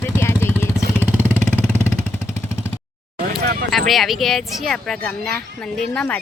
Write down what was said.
આપણે ત્યાં જઈએ છીએ. આપણે આવી ગયા છીએ આપણા ગામના મંદિરમાં.